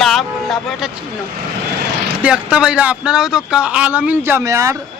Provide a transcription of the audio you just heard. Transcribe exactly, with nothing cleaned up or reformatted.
লাভ লাভ একটা চিহ্ন দেখতে পাইরা আপনারা হয়তো আলামিন জামেয়ার।